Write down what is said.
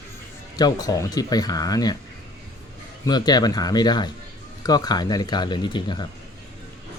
เจ้าของที่ไปหาเนี่ย เมื่อแก้ปัญหาไม่ได้ ก็ขายนาฬิกาเรือนนี้ทิ้งนะครับ